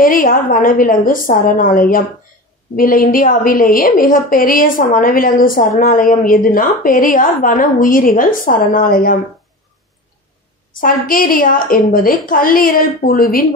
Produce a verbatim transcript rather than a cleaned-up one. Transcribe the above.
பெரியார் வனவிலங்கு சரணாலயம். இந்தியாவிலேயே மிகப்பெரிய வனவிலங்கு சரணாலயம் எதுனா பெரியார் வன உயிரிகள் சரணாலயம். சர்கேரியா என்பது கல்லீரல் புழுவின்.